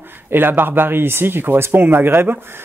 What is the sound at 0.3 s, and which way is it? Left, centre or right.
Speech, right.